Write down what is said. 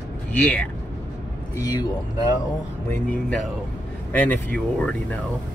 Yeah. You will know when you know. And if you already know,